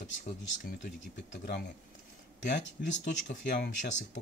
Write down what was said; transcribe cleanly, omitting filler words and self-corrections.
Психологической методики пиктограммы 5 листочков. Я вам сейчас их